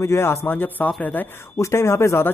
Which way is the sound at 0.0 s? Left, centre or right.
Left.